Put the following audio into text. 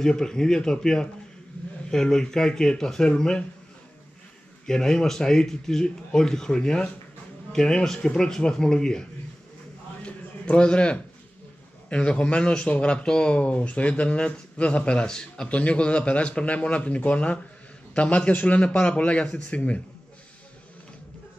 Δύο παιχνίδια τα οποία λογικά και τα θέλουμε για να είμαστε αήττητοι όλη τη χρονιά και να είμαστε και πρώτοι στη βαθμολογία. Πρόεδρε, ενδεχομένως το γραπτό στο ίντερνετ δεν θα περάσει. Από τον ήχο δεν θα περάσει, περνάει μόνο από την εικόνα. Τα μάτια σου λένε πάρα πολλά για αυτή τη στιγμή.